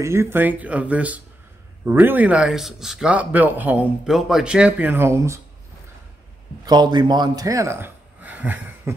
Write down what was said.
You think of this really nice ScotBilt home built by Champion Homes called the Montana.